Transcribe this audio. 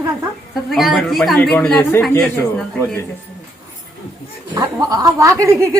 Computer పని చేయకుండా చేసి కేసు క్లోజ్ చేసేసి. ఆ వాకిలికి.